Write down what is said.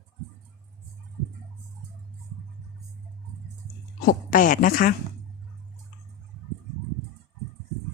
68นะคะ